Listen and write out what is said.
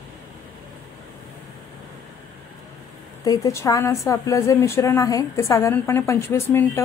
तर इथे छान असं आपलं जे मिश्रण आहे ते साधारणपणे 25 मिनिटं.